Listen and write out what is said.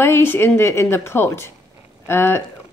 Ways in the pot.